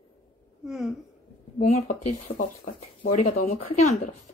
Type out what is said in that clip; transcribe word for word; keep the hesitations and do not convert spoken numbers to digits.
응. 몸을 버틸 수가 없을 것 같아. 머리가 너무 크게 만들었어.